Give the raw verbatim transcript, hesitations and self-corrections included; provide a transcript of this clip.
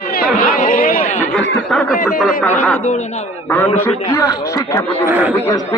তালহা, BKSP তারকা footballer তালহা, বাংলাদেশের ক্রীড়া শিক্ষা প্রতিষ্ঠান বিকেএসপি।